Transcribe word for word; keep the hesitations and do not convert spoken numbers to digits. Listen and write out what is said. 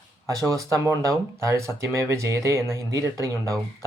അശോകസ്തംഭം ഉണ്ടാവും, താഴെ സത്യമേവ ജയതേ എന്ന ഹിന്ദി ലെറ്ററിംഗ് ഉണ്ടാവും.